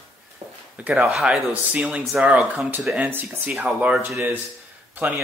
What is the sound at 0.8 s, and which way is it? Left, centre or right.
Speech, centre.